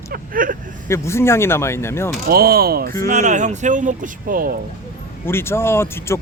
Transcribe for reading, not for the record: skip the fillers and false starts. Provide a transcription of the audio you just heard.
이게 무슨 향이 남아 있냐면 순아라 형 새우 먹고 싶어. 우리 저 뒤쪽.